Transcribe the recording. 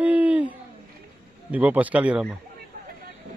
Di bawah pas skali, Rama.